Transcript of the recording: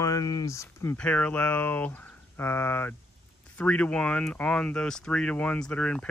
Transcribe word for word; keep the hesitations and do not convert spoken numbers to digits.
Ones in parallel, uh, three to one on those three to ones that are in